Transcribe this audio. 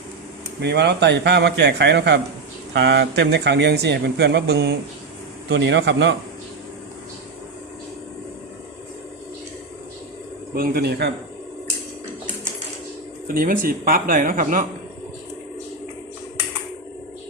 มีว่าเราไต่ผ้ามาแก้ไขเนาะครับถ้าเต็มในครั้งเดียวจริงๆให้เพื่อนๆมาเบิ่ง ตัวนี้เนาะครับเนาะ เบิ่งตัวนี้ครับ ตัวนี้มันสีปรับได้เนาะครับเนาะ